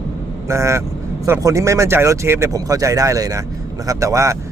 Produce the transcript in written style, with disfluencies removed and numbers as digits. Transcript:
นะฮะสำหรับคนที่ไม่มั่นใจรถเชฟเนี่ยผมเข้าใจได้เลยนะครับ แต่ว่า